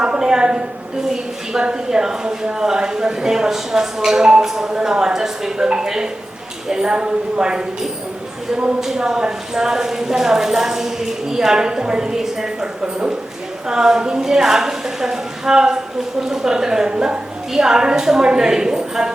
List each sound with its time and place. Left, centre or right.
0.0 s a woman's voice: centre
13.7 s a woman's voice: centre